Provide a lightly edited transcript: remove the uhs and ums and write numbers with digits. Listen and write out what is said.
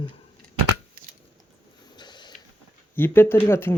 이 배터리 같은